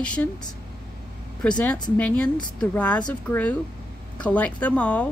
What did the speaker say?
Presents Minions, The Rise of Gru, Collect Them All.